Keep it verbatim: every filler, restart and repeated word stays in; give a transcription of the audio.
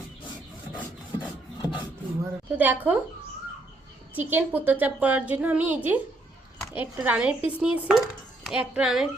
তো দেখো, চিকেন পুতো চাপ করার জন্য আমি এই যে একটা রানের পিস নিয়েছি, একটা রানের।